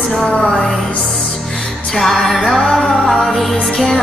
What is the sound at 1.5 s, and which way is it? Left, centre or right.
Music, centre.